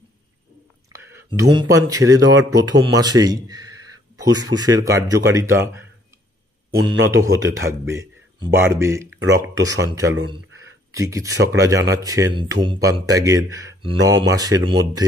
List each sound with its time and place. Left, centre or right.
0.9 s speech: centre
7.0 s speech: centre